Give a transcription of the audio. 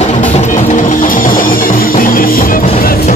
(no speech)